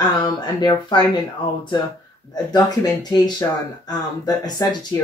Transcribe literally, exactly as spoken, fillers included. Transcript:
Um, and they're finding out uh, documentation um, that a Sagittarius.